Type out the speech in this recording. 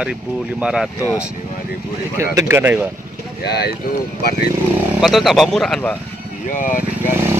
5.500. Ya, 5.500. Degan aja, Pak. Ya, itu 4.000. Patut tambah murahan, Pak. Iya, degan.